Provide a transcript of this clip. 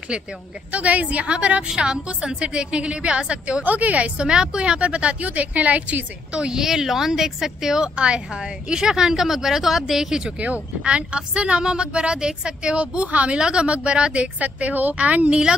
लेते होंगे। तो गाइज यहाँ पर आप शाम को सनसेट देखने के लिए भी आ सकते हो। ओके गाइज, तो मैं आपको यहाँ पर बताती हूँ देखने लायक चीजें। तो ये लॉन देख सकते हो, आय हाय, ईशा खान का मकबरा तो आप देख ही चुके हो, एंड अफसरनामा मकबरा देख सकते हो, बू हामिला का मकबरा देख सकते हो, एंड नीला।